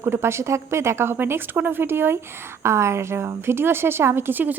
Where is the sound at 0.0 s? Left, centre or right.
Right.